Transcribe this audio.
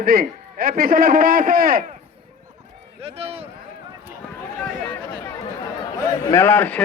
এ পিছনে ঘোড়া আছে। মেলার।